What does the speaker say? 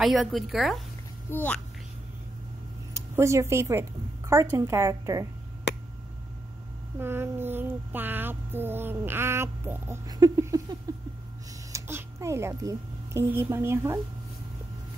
Are you a good girl? Yeah. Who's your favorite cartoon character? Mommy and Daddy and Ate. I love you. Can you give Mommy a hug?